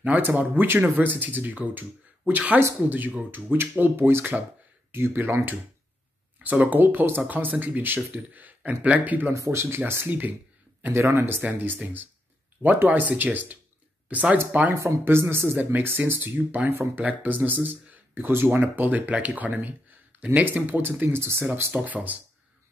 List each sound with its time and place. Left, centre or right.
0.0 s speech: right
6.4 s speech: right
6.8 s speech: right
9.3 s speech: right
10.0 s speech: right
10.9 s speech: right
11.5 s speech: right
12.8 s speech: right
14.8 s speech: right
21.8 s speech: right